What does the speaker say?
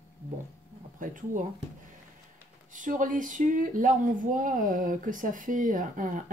Bon, après tout, hein. Sur l'issue, là on voit que ça fait un